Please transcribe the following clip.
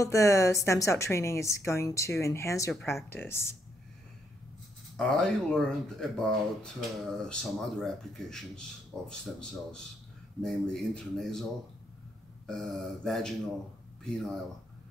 The stem cell training is going to enhance your practice. I learned about some other applications of stem cells, namely intranasal, vaginal, penile.